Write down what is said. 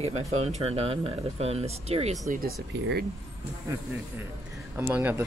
Get my phone turned on. My other phone mysteriously disappeared, among other